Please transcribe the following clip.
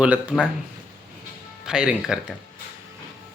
बोलत पुन्हा फायरिंग करतात.